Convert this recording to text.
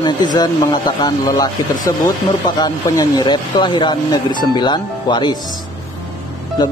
Netizen mengatakan lelaki tersebut merupakan penyanyi rap kelahiran Negeri Sembilan, Waris.